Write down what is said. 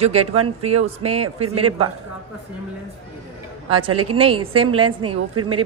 जो get one free है उसमें फिर मेरे आपका same lens free रहेगा। अच्छा, लेकिन नहीं सेम लेंस नहीं, वो फिर मेरे।